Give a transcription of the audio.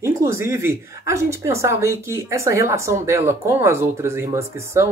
Inclusive, a gente pensava aí que essa relação dela com as outras irmãs que são